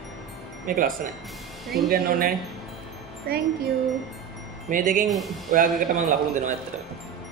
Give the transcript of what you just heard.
මේක ලස්සනයි. කුරු කියන්න ඕනේ නෑනේ. Thank you. මේ දෙකෙන් ඔයාගේ එකට මං ලකුණු දෙනවා ඇත්තටම.